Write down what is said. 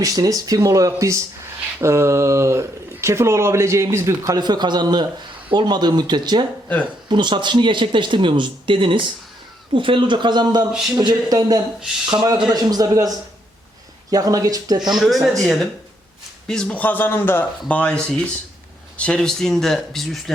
Demiştiniz. Firma olarak biz kefil olabileceğimiz bir kalorifer kazanını olmadığı müddetçe bunun satışını gerçekleştirmiyoruz dediniz. Bu Felluca kazanından özelliklerinden kamera arkadaşımız da biraz yakına geçip de tanıtırsanız. Şöyle diyelim. Biz bu kazanın da bayisiyiz. Servisliğini de biz üstlendik.